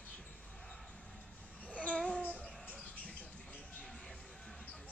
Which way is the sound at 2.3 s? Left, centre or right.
Left.